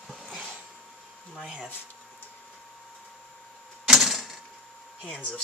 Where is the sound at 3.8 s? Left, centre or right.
Centre.